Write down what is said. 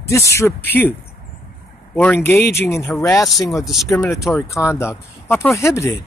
Disrepute or engaging in harassing or discriminatory conduct are prohibited.